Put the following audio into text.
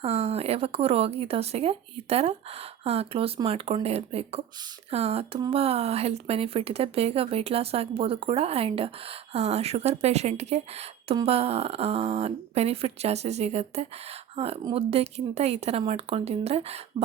ಯಾವಕ್ಕೂ ರಾಗಿ ದೋಸೆಗೆ ಈ ಥರ ಕ್ಲೋಸ್ ಮಾಡಿಕೊಂಡೇ ಇರಬೇಕು. ತುಂಬ ಹೆಲ್ತ್ ಬೆನಿಫಿಟ್ ಇದೆ, ಬೇಗ ವೆಯ್ಟ್ ಲಾಸ್ ಆಗ್ಬೋದು ಕೂಡ. ಆ್ಯಂಡ್ ಶುಗರ್ ಪೇಷಂಟ್ಗೆ ತುಂಬ ಬೆನಿಫಿಟ್ ಜಾಸ್ತಿ ಸಿಗುತ್ತೆ. ಮುದ್ದೆಗಿಂತ ಈ ಥರ ಮಾಡ್ಕೊಂಡು ತಿಂದರೆ.